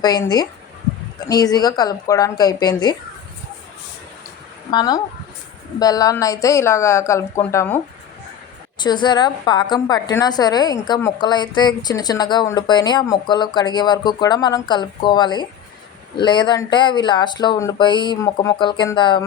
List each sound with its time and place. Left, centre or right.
0.0 s a woman's voice: centre
4.7 s a woman's voice: centre
8.8 s a woman's voice: centre